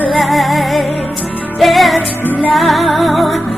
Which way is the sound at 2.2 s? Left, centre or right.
Left.